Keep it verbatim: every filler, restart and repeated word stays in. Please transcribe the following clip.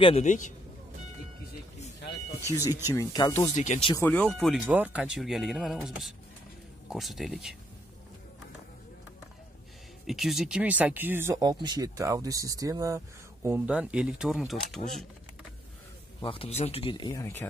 Dedik. ikki yuz ikki ming. Kaltoz ekan, chexol yo'q, polik bor. Qancha yurganligini mana o'zimiz ko'rsataylik. ikki yuz ikki ming sakkiz yuz oltmish yetti. Audio sistema o'ndan ellik to'rt minut o'tibdi o'zi. Vaqtimiz ham tugadi. Yana.